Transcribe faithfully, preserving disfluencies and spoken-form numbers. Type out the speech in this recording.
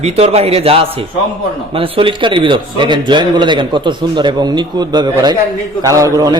ভিতর বাহিরে যা আছে সম্পূর্ণ। মানে সলিড কাঠের ভিতর। দেখেন জয়েন্ট গুলো দেখেন কত সুন্দর এবং নিখুঁত ভাবে করাই, কালার গুলো অনেক।